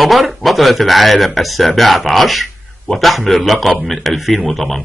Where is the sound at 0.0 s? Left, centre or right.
Centre.